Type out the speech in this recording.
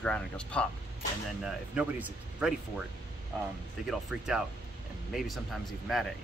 Ground and it goes pop. And then if nobody's ready for it, they get all freaked out and maybe sometimes even mad at you.